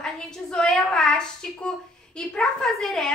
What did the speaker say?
A gente usou elástico e pra fazer